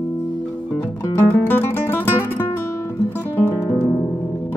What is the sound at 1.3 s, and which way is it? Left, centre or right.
Guitar, left.